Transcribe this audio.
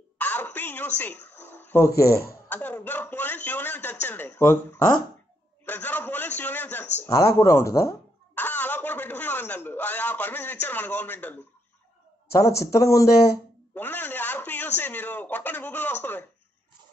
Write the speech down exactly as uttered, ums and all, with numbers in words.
ఆర్పియుసి. Okay. అంటే reserve police union church అండి. Okay. ఆ? Reserve police union church. అలా కూడా ఉంటుందా? ఆ, అలా కూడా పెట్టుకున్నారండి వాళ్ళు. ఆ పర్మిషన్ ఇచ్చారు మన గవర్నమెంట్ వాళ్ళు. చాలా చిత్రంగా ఉందే. ఉందండి ఆర్పియుసి, మీరు కొట్టండి గూగుల్లో వస్తుంది.